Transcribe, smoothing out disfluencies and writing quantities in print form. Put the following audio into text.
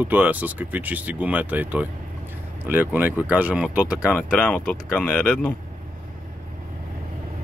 Той е с какви чисти гумета и той. Нали, ако някой каже, ма то така не трябва, ма то така не е редно.